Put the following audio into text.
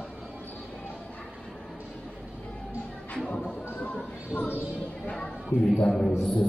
Qui vi Italia.